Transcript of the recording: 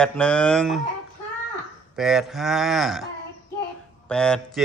81 85 85 87 87.